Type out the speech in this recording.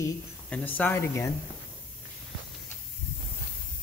And the side again.